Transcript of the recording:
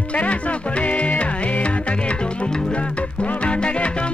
Teresokorera atagete omomura obatagete.